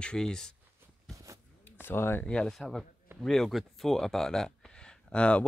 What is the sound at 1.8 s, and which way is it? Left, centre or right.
Speech, left.